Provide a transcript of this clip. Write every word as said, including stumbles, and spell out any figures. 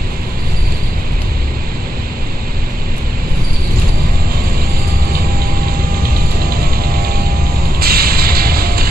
(no speech)